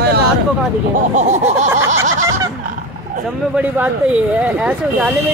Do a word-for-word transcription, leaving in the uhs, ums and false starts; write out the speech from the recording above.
रात को कहाँ दिखेगा? सब में बड़ी बात तो ये है, ऐसे उजाले में।